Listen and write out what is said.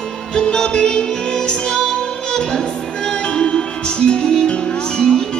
吞落悲伤的目屎，是。